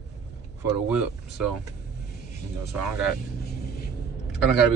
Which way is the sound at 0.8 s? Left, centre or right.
Centre.